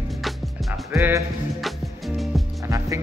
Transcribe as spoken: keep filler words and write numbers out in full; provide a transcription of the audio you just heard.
and up there. And I think